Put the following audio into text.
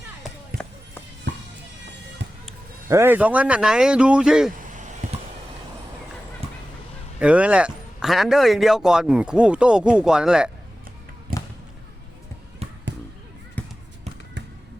เฮ้ยสองอันน่ะไหนดูสิ เออแหละหัน under อย่างเดียวก่อน คู่โต้คู่ก่อนนั่นแหละ